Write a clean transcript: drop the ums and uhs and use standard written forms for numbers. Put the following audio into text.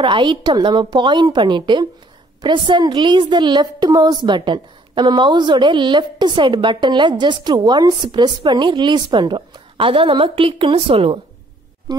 Item நம்ம point பண்ணிட்டு press and release the left mouse button. நம்ம மவுஸோட left side பட்டன்ல just once press பண்ணி release பண்றோம். அதான் நம்ம கிளிக்னு சொல்லுவோம்.